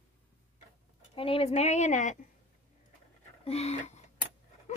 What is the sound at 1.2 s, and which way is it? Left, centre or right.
Speech, left.